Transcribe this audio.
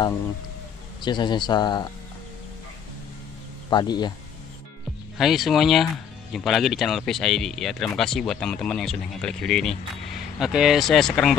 Sisa-sisa padi ya. Hai semuanya, jumpa lagi di channel Fish ID ya. Terima kasih buat teman-teman yang sudah ngeklik video ini. Oke, saya sekarang